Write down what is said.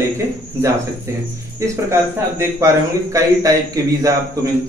लेके जा सकते हैं। इस प्रकार से आप देख पा रहे होंगे कई टाइप के वीजा आपको मिलते।